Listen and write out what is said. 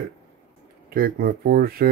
Take my forceps.